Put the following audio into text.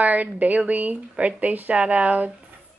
Our daily birthday shout outs.